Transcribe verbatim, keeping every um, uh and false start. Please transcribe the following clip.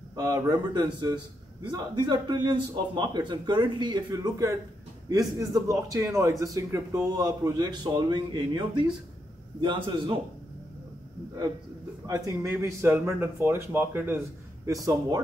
uh, remittances. These are, these are trillions of markets. And currently, if you look at, is, is the blockchain or existing crypto, uh, project solving any of these? The answer is no. Uh, I think maybe settlement and forex market is, is somewhat.